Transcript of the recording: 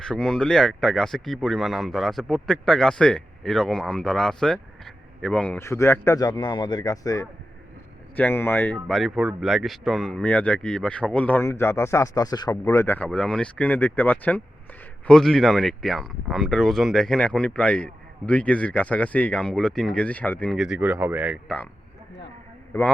দর্শক মণ্ডলী, একটা গাছে কি পরিমাণ আম ধরা আছে, প্রত্যেকটা গাছে এরকম আম ধরা আছে। এবং শুধু একটা জাত না, আমাদের কাছে চ্যাংমাই, বারিফোর, ব্ল্যাকস্টোন, মিয়াজাকি বা সকল ধরনের জাত আছে। আস্তে আস্তে সবগুলোই দেখাবো। যেমন স্ক্রিনে দেখতে পাচ্ছেন ফজলি নামের একটি আম। আমটার ওজন দেখেন এখনই প্রায় 2 কেজির কাছাকাছি। এই আমগুলো 3 কেজি 3.5 কেজি করে হবে একটা আম। এবং